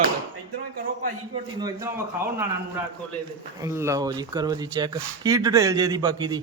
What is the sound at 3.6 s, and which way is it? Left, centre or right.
Speech, centre.